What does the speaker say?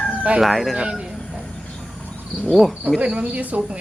หลายเลยครับ โอ้ มี เอิ้นว่ามันสิสุก